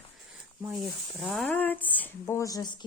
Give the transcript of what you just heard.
Моїх праць. Боже, скільки.